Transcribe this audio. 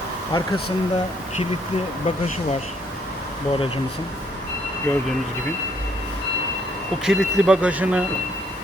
Arkasında kilitli bagajı var bu aracımızın. Gördüğünüz gibi. Bu kilitli bagajını